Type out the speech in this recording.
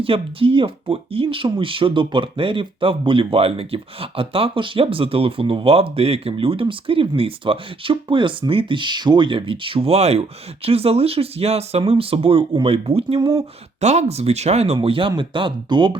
Я б діяв по-іншому щодо партнерів та вболівальників, а також я б зателефонував деяким людям з керівництва, щоб пояснити, що я відчуваю. Чи залишусь я самим собою у майбутньому? Так, звичайно, моя мета добре.